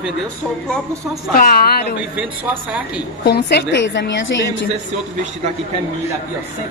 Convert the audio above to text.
Vender só o próprio sua saia. Claro. Também vendo sua saia aqui. Com certeza, minha gente. Temos esse outro vestido aqui que é milha aqui, ó.